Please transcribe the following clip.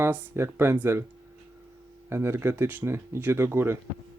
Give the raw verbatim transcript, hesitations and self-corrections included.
Jak pędzel energetyczny idzie do góry.